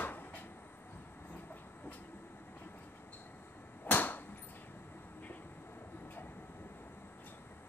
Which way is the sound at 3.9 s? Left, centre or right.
Left.